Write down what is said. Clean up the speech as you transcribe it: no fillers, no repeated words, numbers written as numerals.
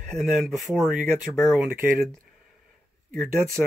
And then before you get your barrel indicated, your dead center.